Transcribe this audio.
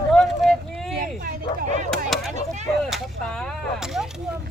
บนเวที ซุปเปอร์สตาร์